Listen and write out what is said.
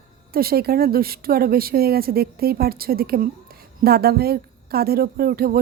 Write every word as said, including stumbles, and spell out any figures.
তো সেই কারণে দুষ্টু আরও বেশি হয়ে গেছে, দেখতেই পারছো। এদিকে দাদা ভাইয়ের কাঁধের ওপরে উঠে।